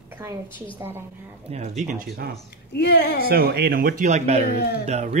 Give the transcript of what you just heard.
Kind of cheese that I'm having. Yeah, vegan cheese, huh? Yeah. So, Aiden, what do you like better? The real